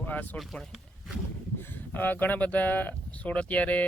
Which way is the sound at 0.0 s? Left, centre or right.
Left.